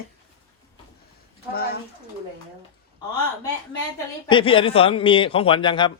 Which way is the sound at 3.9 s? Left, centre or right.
Centre.